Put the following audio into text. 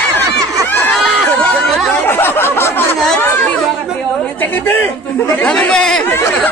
Jollibee!